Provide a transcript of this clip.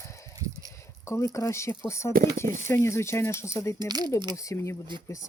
Коли краще посадити? Сьогодні, звичайно, що садити не буду, бо всі мені будуть писати.